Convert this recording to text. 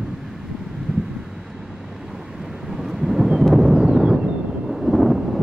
(no speech)